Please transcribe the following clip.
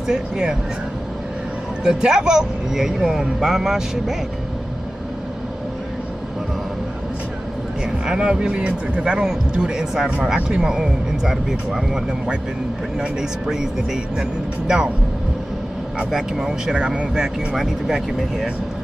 It? Yeah. The devil! Yeah, you gonna buy my shit back. But, yeah, I'm not really into, because I don't do the inside of my, I clean my own inside the vehicle. I don't want them wiping, putting on their sprays that they, no. I vacuum my own shit. I got my own vacuum. I need to vacuum in here.